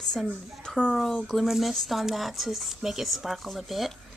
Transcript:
Some pearl glimmer mist on that to make it sparkle a bit.